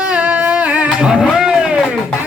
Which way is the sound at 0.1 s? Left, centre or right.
Right.